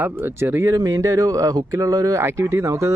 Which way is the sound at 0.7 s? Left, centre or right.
Right.